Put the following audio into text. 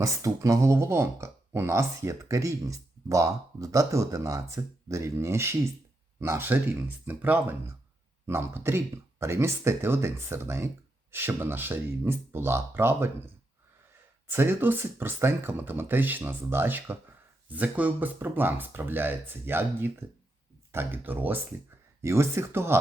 Наступна головоломка. У нас є така рівність. 2 додати 11 дорівнює 6. Наша рівність неправильна. Нам потрібно перемістити один сірник, щоб наша рівність була правильною. Це є досить простенька математична задачка, з якою без проблем справляються як діти, так і дорослі. І усі, хто